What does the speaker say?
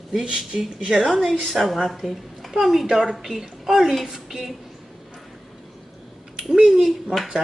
Liści zielonej sałaty, pomidorki, oliwki, mini mozzarella.